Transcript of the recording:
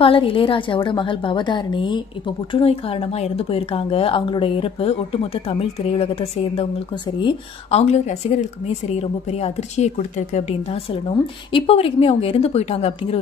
இளையராஜாவோட மகள் பவதாரிணி இப்போ புற்றுநோய் காரணமாக இறந்து போயிருக்காங்க. அவங்களோட இறப்பு ஒட்டுமொத்த தமிழ் திரையுலகத்தை சேர்ந்தவங்களுக்கும் சரி, அவங்களோட ரசிகர்களுக்குமே சரி ரொம்ப பெரிய அதிர்ச்சியை கொடுத்துருக்கு அப்படின்னு தான் சொல்லணும். இப்போ வரைக்குமே அவங்க இறந்து போயிட்டாங்க அப்படிங்கிற